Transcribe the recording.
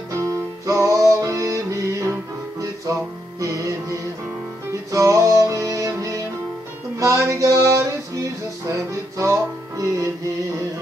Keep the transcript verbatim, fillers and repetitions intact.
It's all in Him. It's all in Him. It's all in Him. The mighty God is Jesus, and it's all in Him.